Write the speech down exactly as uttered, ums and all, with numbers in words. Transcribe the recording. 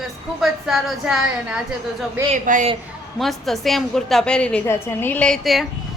ખૂબ જ સારો જાય. અને આજે તો જો બે ભાઈએ મસ્ત સેમ કુર્તા પહેરી લીધા છે, નીલય તે.